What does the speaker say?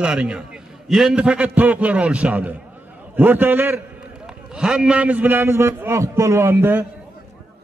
Endi faqat tovuqlar olishadi. O'rtoqlar, hammamiz bilamiz, Zohid polvonni.